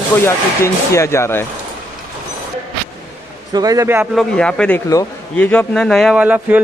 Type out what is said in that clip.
को यहाँ से चेंज किया जा रहा है। सो गाइस अभी आप लोग यहाँ पे देख लो, ये जो अपना नया वाला फ्यूल।